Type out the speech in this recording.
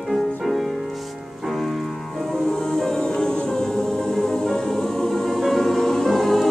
(no speech)